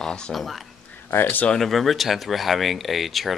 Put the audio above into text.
Awesome. A lot. All right, so on November 10th, we're having a charitable